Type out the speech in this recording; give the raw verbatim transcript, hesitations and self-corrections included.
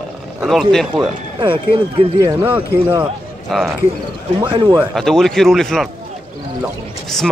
نور الدين خويا. آه كاينه الدقنديه هنا، كاينه آه. كاين هما أنواع. هذا هو اللي كيرولي في الأرض؟ لا، في السماء.